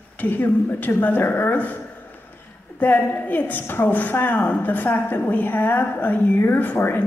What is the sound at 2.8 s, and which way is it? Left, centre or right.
A woman's voice, left.